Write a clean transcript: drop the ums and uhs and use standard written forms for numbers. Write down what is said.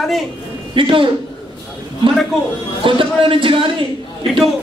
కానీ ఇటు మనకు కొత్తగూడెం నుంచి కానీ ఇటు.